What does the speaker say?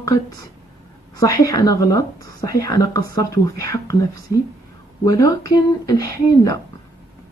صحيح أنا غلط، صحيح أنا قصرت في حق نفسي، ولكن الحين لا.